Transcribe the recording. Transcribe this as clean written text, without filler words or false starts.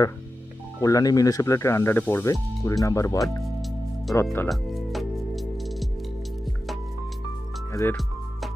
কল্যাণী মিউনিসিপ্যালিটির আন্ডারে পড়বে, 20 নম্বর ওয়ার্ড, রথতলা। এদের।